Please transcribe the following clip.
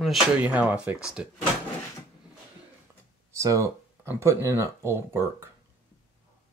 I'm going to show you how I fixed it. So I'm putting in an old work.